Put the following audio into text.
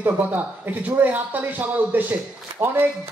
কৃতজ্ঞতা। একটি জোরে হাততালি সবার উদ্দেশ্যে। অনেক।